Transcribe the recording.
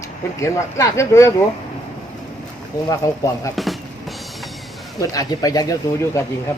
เพิ่นเขียนว่าลาบยโสยโส ผมว่าของปลอมครับ เพิ่นอาจจะไปจากยโสอยู่ก็จริงครับ